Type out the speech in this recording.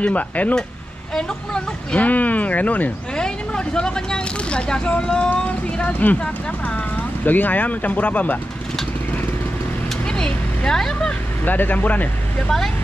Mbak, enuk. Enuk melenuk ya. Enuk nih. Ini kalau di Solo kenyang itu jelajah Solo, viral di Instagram ah. Daging ayam campur apa, Mbak? Ini, ya ayam lah. Nggak ada campurannya? Ya paling.